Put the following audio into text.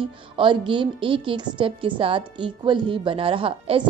और गेम एक एक स्टेप के साथ इक्वल ही बना रहा। ऐसे।